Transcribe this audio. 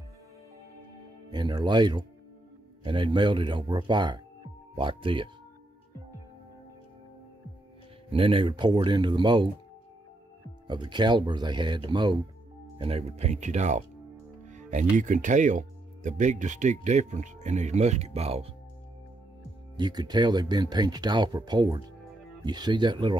in their ladle, and they'd melt it over a fire like this. And then they would pour it into the mold of the caliber they had to mold, and they would pinch it off. And you can tell the big distinct difference in these musket balls. You could tell they've been pinched off or poured. You see that little